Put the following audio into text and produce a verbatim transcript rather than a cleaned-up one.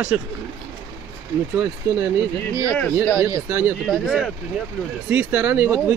Наших, ну, человек сто, наверное, есть, да? Нет, Нет, ста нет, ста нет, пятьдесят. Нет, нет люди. С их стороны, вот вы.